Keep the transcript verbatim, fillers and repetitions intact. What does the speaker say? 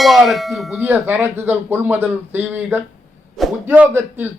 வியாபாரத்தில் புதிய சரக்குகள் கொள்முதல் செய்வீர்கள். உத்தியோகத்தில்.